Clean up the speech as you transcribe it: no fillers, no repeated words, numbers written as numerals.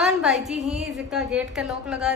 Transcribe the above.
भाई जी ही जिका गेट के लॉक लगा।